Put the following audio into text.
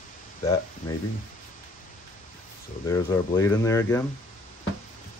That maybe. So there's our blade in there again.